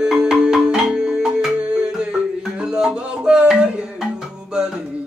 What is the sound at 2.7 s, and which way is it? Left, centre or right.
Music, centre.